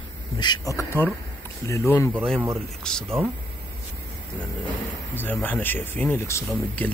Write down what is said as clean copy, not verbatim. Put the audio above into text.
مش أكتر للون primer الاكسدام. يعني زي ما إحنا شايفين الاكسدام الجلد.